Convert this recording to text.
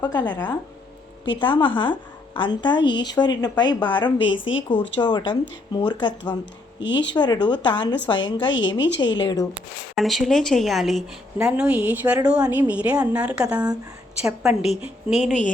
చెప్పగలరా? పితామహా! అంతా ఈశ్వరునిపై భారం వేసి కూర్చోవటం మూర్ఖత్వం. ఈశ్వరుడు తాను స్వయంగా ఏమీ చేయలేడు. మనుషులే చెయ్యాలి. నన్ను ఈశ్వరుడు అని మీరే అన్నారు కదా! చెప్పండి, నేను.